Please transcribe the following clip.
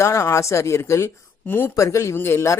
ஆசாரியர்கள், மூப்பர்கள் இவங்க எல்லாரும்.